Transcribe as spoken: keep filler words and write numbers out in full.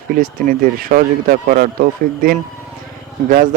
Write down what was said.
ফিলিস্তিনিদের সহযোগিতা করার তৌফিক দিন। গাজা।